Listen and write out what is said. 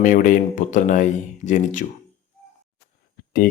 അമ്മയുടെയും പുത്രനായി ജനിച്ചു. ടി.